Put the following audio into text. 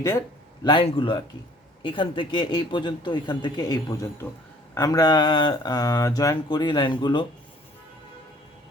লাইনগুলো আঁকি, এখান থেকে এই পর্যন্ত, এখান থেকে এই পর্যন্ত। আমরা জয়েন করি লাইনগুলো।